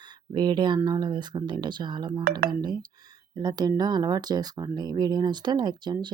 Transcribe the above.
వేడి అన్నంలో వేసుకుని తింటే చాలా బాగుంటుందండి. ఇలా తినడం అలవాటు చేసుకోండి. వీడియో నచ్చితే లైక్ చేయండి.